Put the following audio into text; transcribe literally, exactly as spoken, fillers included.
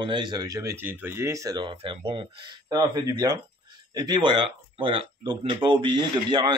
Ils n'avaient jamais été nettoyés, ça leur a fait un bon, ça leur a fait du bien. Et puis voilà, voilà. Donc ne pas oublier de bien